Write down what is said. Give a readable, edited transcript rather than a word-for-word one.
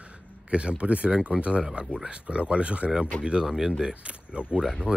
Que se han posicionado en contra de las vacunas, con lo cual eso genera un poquito también de locura, ¿no?